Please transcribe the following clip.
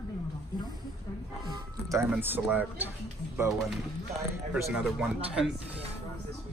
Diamond Select, Bowen. Here's another 1/10.